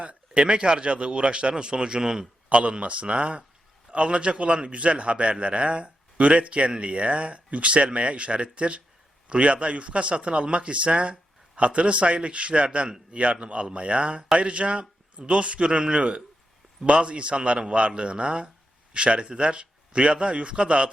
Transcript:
emek harcadığı uğraşların sonucunun alınmasına, alınacak olan güzel haberlere, üretkenliğe, yükselmeye işarettir. Rüyada yufka satın almak ise hatırı sayılı kişilerden yardım almaya, ayrıca dost görünümlü bazı insanların varlığına işaret eder. Rüyada yufka dağıtmak